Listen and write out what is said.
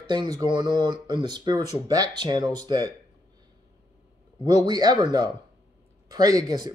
Things going on in the spiritual back channels that will we ever know? Pray against it.